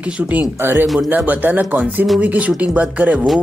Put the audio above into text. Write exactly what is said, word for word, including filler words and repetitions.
की शूटिंग। अरे मुन्ना बता ना कौन सी मूवी की शूटिंग बात करे, वो।